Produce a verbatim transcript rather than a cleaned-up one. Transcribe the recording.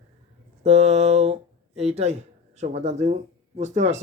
তো এইটাই সমাধান, তুমি বুঝতে পারছো।